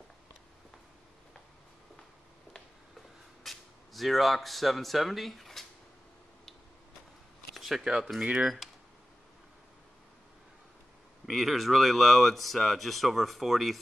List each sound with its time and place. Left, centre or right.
3.4 s speech: centre
7.5 s a sound: centre
8.2 s speech: centre
11.2 s speech: centre